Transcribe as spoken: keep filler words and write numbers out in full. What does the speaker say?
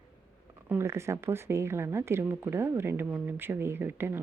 உங்களுக்கு சப்போஸ் வேகலைன்னா திரும்ப கூட ஒரு ரெண்டு மூணு நிமிஷம் வேக விட்டு நல்லா.